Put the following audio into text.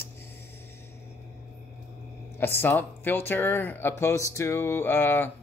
A sump filter opposed to